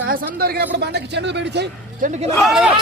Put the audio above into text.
సందు దొరికినప్పుడు బండకి చెండు పెడిచి చెండు కింద.